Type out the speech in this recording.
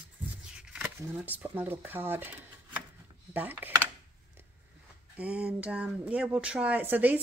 And then I'll just put my little card back. And yeah, we'll try. So these